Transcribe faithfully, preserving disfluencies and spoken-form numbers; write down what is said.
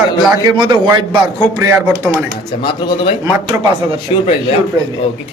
ব্ল্যাকের মধ্যে হোয়াইট বার খুব রেয়ার বর্তমানে। আচ্ছা, মাত্র কত ভাই? মাত্র পাঁচ হাজার। Sure price? Sure price. ওকে।